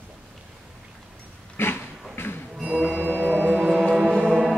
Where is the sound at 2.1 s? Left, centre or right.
Left.